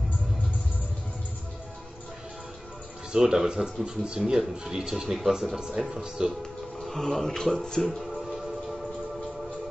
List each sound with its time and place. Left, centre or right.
3.1 s speech: centre
4.2 s speech: centre
6.8 s music: centre